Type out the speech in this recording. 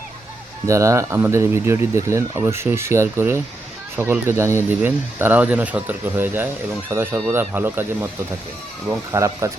যারা আমাদের এই ভিডিওটি দেখলেন অবশ্যই শেয়ার করে সকলকে জানিয়ে দিবেন, তারাও যেন সতর্ক হয়ে যায় এবং সদা সর্বদা ভালো কাজে মত্ত থাকে এবং খারাপ কাজ।